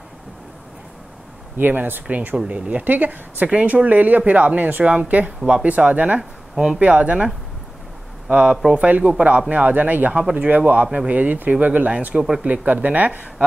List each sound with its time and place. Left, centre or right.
1.6 s speech: right
2.3 s speech: right
2.8 s speech: right
8.3 s speech: right